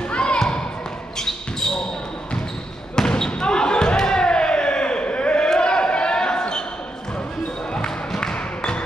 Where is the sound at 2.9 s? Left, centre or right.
Centre.